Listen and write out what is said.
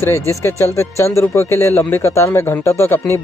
रहे, जिसके चलते चंद रुपयों के लिए लंबी कतार में घंटों तक अपनी।